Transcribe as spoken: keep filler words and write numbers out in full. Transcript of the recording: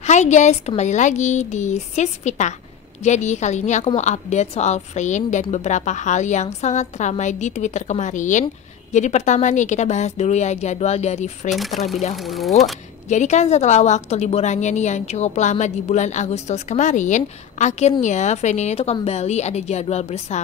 Hai guys, kembali lagi di Sis Vita. Jadi kali ini aku mau update soal Freen dan beberapa hal yang sangat ramai di Twitter kemarin. Jadi pertama nih, kita bahas dulu ya jadwal dari Freen terlebih dahulu. Jadi kan setelah waktu liburannya nih yang cukup lama di bulan Agustus kemarin, akhirnya Freen ini tuh kembali ada jadwal bersama.